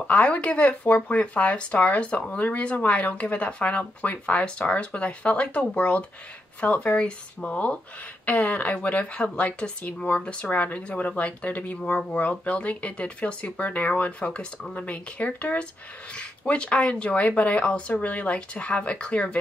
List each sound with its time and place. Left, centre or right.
0.1 s speech: left